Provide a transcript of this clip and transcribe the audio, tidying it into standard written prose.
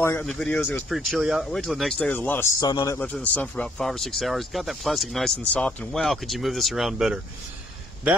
In the videos, it was pretty chilly out. I waited till the next day. There was a lot of sun on it. Left it in the sun for about 5 or 6 hours. Got that plastic nice and soft, and wow, could you move this around better. That